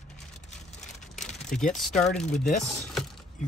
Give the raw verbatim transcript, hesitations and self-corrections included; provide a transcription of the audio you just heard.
To get started with this, you're